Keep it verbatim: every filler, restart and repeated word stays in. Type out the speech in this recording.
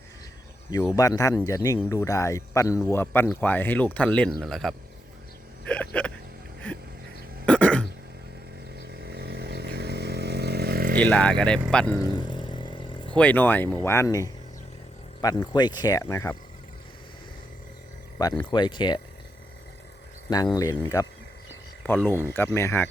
อยู่บ้านท่านอย่านิ่งดูดาย ปั้นวัวปั้นควายให้ลูกท่านเล่นนั่นแหละครับ อีลาก็ได้ปั้น คุ้ยน้อยเมื่อวานนี่ ปั้นคุ้ยแขะนะครับ ปั้นคุ้ยแขะ นั่งเล่นกับ พ่อลุงกับแม่ฮัก